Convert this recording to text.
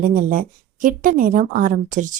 இடங்கள்ல கெட்ட நேரம் ஆரம்பிச்சிருச்சு.